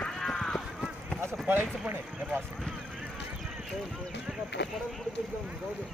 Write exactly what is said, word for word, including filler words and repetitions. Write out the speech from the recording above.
असं पळायचं पण आहे हे बघ असं. पडेल कुठेतरी जाऊन जाऊ दे.